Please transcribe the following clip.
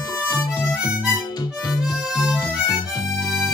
(no speech)